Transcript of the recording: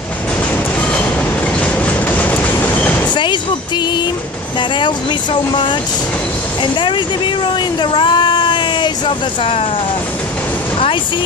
Facebook team that helps me so much. And there is Nibiru in the rise of the sun. I see.